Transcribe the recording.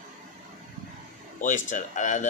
ஓயஸ்டர், அதாவது.